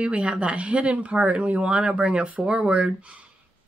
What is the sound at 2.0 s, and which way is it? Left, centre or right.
Speech, right.